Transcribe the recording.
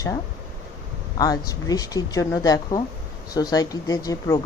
আজ বৃষ্টির জন্য দেখো সোসাইটিতে যে।